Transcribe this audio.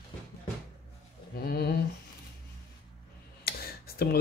Este modelo.